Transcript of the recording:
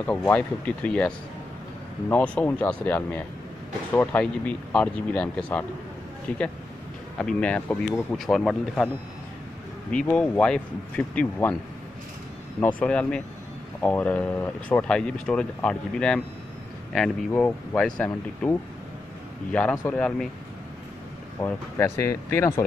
का Y53s 949 रियाल में है, 128 GB 8 GB RAM के साथ, ठीक है। अभी मैं आपको वीवो का कुछ और मॉडल दिखा दूँ। वीवो Y51 900 रियाल में और 128 GB storage, 8 GB RAM and Vivo Y72 1100 riyal में और वैसे 1300।